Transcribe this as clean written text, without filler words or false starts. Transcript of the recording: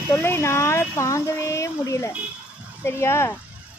தொல்லையினால் தாங்கவே முடியல. சரியா?